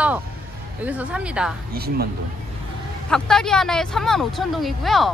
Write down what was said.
여기서 삽니다. 20만 동. 닭다리 하나에 35,000동이고요.